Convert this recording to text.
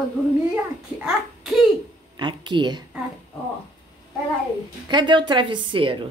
Eu dormi aqui. Aqui. Aqui. Ah, ó, peraí. Cadê o travesseiro?